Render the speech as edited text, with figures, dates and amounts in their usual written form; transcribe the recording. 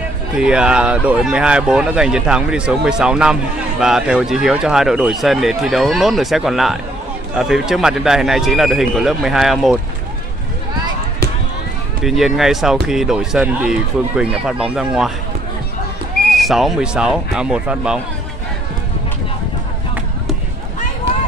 Thì đội 12-4 đã giành chiến thắng với tỷ số 16-5 và thầy Hồ Chí Hiếu cho hai đội đổi sân để thi đấu nốt nửa set còn lại. Ở phía trước mặt chúng ta hiện nay chính là đội hình của lớp 12A1. Tuy nhiên ngay sau khi đổi sân thì Phương Quỳnh đã phát bóng ra ngoài. 6-16, A1 phát bóng.